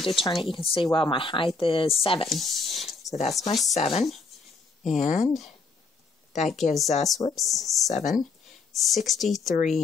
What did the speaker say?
To turn it, you can see, well, my height is 7. So that's my 7. And that gives us, whoops, 7, 63.